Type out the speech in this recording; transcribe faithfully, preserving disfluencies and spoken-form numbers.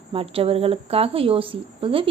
மற்றவர்களுக்காக யோசி, உதவி.